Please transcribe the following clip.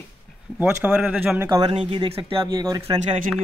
Watch cover करते हैं जो हमने कवर नहीं की, देख सकते हैं आप। ये एक और एक फ्रेंच कनेक्शन की।